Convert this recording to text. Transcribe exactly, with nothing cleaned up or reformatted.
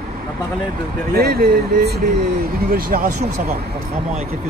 La barre L E D derrière. Mais les, les, les, les nouvelles générations, ça va. Contrairement à quelques